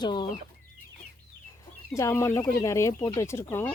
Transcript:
கொஞ்சம் ஜாமான்லாம் கொஞ்சம் நிறைய போட்டு வச்சுருக்கோம்.